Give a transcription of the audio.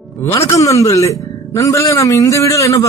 வணக்கம் நண்பர்களே. நம்ம இந்த வீடியோல என்ன